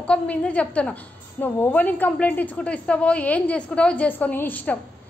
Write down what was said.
ముఖం మీద చెప్తున్నా. నువ్వు ఓవనింగ్ కంప్లైంట్ ఇచ్చుకుంటూ ఇస్తావో ఏం చేసుకుంటావో చేసుకో, నీ ఇష్టం.